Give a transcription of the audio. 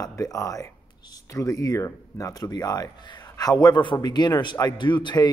the eye. It's through the ear, not through the eye. However, for beginners, I do